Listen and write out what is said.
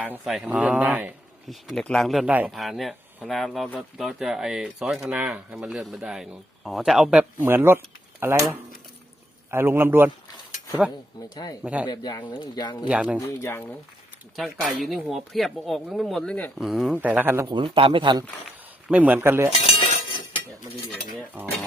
างใส่ให้มันเลื่อนได้ เหล็กรางเลื่อนได้ สะพานเนี่ยพอเราจะไอ้ซ้อนคณาให้มันเลื่อนไปได้นู่น อ๋อ จะเอาแบบเหมือนรถอะไรนะไอ้ลุงลำดวนใช่ปะ เอ้ยไม่ใช่ ไม่ใช่ แบบอย่างหนึงอีกอย่างหนึง อย่างหนึ่ง นี่อีกอย่างหนึงช่างไก่อยู่ในหัวเพียบออกยังไม่หมดเลยเนี่ย อืมแต่ละคันผมตามไม่ทัน ไม่เหมือนกันเลย เนี่ยมันจะอยู่อย่างเงี้ย อ๋อ